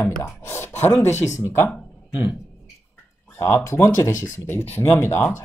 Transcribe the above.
합니다. 다른 that이 있습니까? 자, 두 번째 that이 있습니다. 이거 중요합니다. 잘